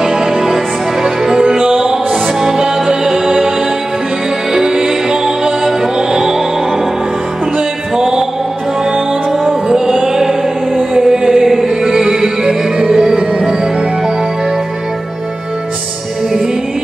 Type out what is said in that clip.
Où l'on s'en va de cuivre en rêvant des pantins dorés.